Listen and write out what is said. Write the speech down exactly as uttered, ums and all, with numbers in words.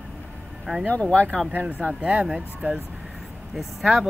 I know the Wacom pen is not damaged because this tablet.